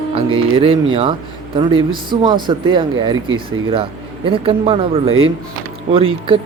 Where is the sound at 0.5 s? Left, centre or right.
Right.